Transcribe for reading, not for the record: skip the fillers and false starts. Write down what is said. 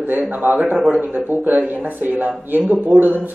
நம்ம அகற்றப்படும் இந்த பூக்களை என்ன செய்யலாம், எங்க போடுதுன்னு.